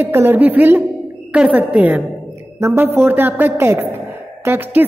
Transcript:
Colour भी fill कर सकते हैं। नंबर फोर्थ है आपका टेक्स्ट। टेक्स्ट की।